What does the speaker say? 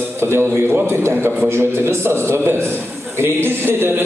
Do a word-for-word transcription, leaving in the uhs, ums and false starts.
Todėl vairuotojui tenka apvažiuoti visas duobes. Greitis didelis.